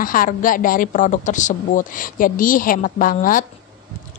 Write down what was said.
Harga dari produk tersebut. Jadi hemat banget.